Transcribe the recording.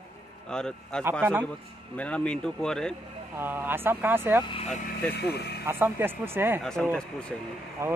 और आज आपका नाम? मेरा नाम मिंटू कुंवर है। आसाम कहाँ से आप? तेजपुर। आसाम तेजपुर से हैं। आसाम तेजपुर से। और।